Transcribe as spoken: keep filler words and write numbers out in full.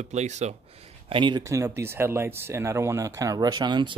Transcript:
Place, so I need to clean up these headlights and I don't want to kind of rush on them. So.